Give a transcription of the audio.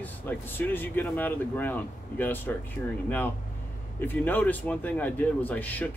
Like as soon as you get them out of the ground, you got to start curing them. Now, if you notice, one thing I did was I shook